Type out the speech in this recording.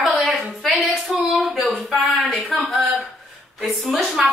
I feel like they have some spandex to them. They'll be fine. They come up. They smush my